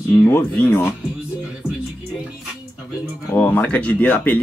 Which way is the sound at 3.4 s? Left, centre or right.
Centre.